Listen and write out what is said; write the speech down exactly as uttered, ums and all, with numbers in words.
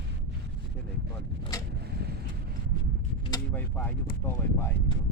ที่จะไหนก่อน มี Wi-Fi อยู่ก็ต่อ Wi-Fi นี่อยู่.